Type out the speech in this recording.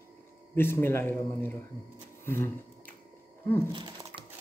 Bismillahirrahmanirrahim.